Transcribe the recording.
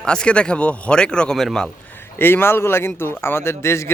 আজকে দেখাবো হরেক রকমের মাল। এই মালগুলা কিন্তু আমাদের দেশ।